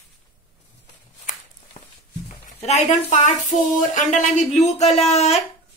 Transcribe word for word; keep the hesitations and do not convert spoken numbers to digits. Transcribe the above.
Write down part four, underline with blue color.